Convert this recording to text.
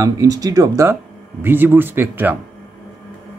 Instead of the visible spectrum.